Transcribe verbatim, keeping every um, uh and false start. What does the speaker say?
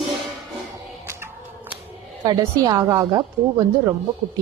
கடைசி ஆக ஆக பூ வந்து ரொம்ப குட்டி.